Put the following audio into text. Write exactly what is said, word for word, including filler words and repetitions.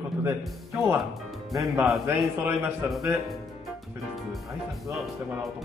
ことで、今日はメンバー全員揃いましたので、一人ずつ挨拶をしてもらおうと。